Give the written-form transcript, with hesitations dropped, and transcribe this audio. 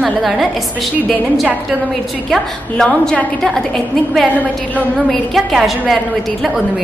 നല്ലതാണ്. Especially denim jacket ഒന്ന് മേടിച്ച് വയ്ക്കുക. ലോങ് ജാക്കറ്റ് അത് എത്നിക് വെയറിന് പറ്റിയിട്ടുള്ള ഒന്ന് മേടിക്കുക, കാഷ്വൽ വെയറിന് പറ്റിയിട്ടുള്ള ഒന്ന്.